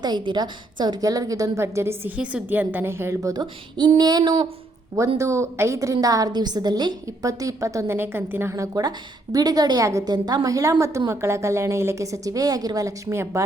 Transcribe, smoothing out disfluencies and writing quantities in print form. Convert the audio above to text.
ಇದ್ದೀರಾ. ಸೊ ಅವ್ರಿಗೆಲ್ಲರಿಗೂ ಇದೊಂದು ಭರ್ಜರಿ ಸಿಹಿ ಸುದ್ದಿ ಅಂತಲೇ ಹೇಳ್ಬೋದು. ಇನ್ನೇನು ಒಂದು 5ರಿಂದ 6 ದಿವಸದಲ್ಲಿ 20, 21ನೇ ಕಂತಿನ ಹಣ ಕೂಡ ಬಿಡುಗಡೆಯಾಗುತ್ತೆ ಅಂತ ಮಹಿಳಾ ಮತ್ತು ಮಕ್ಕಳ ಕಲ್ಯಾಣ ಇಲಾಖೆ ಸಚಿವೆಯಾಗಿರುವ ಲಕ್ಷ್ಮೀ ಹೆಬ್ಬಾಳ್.